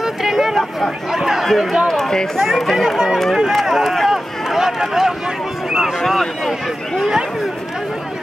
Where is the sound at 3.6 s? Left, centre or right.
Centre.